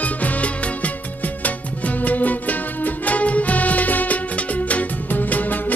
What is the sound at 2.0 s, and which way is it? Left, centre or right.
Music, left.